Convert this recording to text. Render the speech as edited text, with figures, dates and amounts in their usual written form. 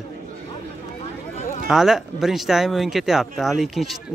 Hali birinchi taym o'yin ketyapti. Hali ikkinchi.